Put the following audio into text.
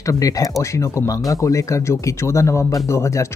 Update है ओशिनो को मांगा को लेकर, जो कि 14 नवंबर 2024।